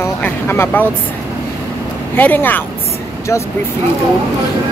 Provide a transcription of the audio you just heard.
I'm about heading out, just briefly though.